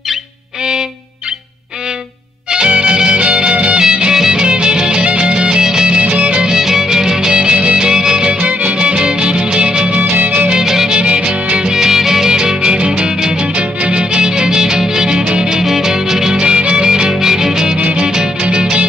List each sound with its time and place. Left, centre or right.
2.5 s music: right
6.4 s music: centre
8.4 s music: right
8.7 s music: right
10.1 s music: right
10.5 s music: centre
11.0 s music: right
17.7 s music: right
18.0 s music: centre